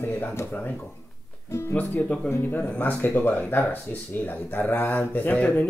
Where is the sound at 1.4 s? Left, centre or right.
Left.